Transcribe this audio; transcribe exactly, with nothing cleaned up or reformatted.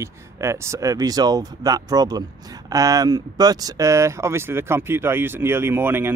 uh, uh, resolve that problem. Um, but uh, obviously the computer, I use it in the early morning, and